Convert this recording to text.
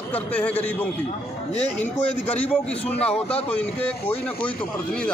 करते हैं गरीबों की। ये इनको यदि गरीबों की सुनना होता तो इनके कोई ना कोई तो प्रतिनिधि।